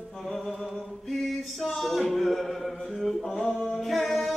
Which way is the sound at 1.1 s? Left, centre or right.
Centre.